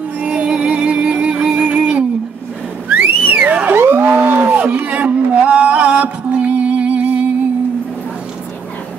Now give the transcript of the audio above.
Will you hear my plea?